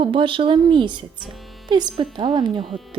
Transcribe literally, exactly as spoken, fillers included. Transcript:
Побачила місяця та й спитала в нього.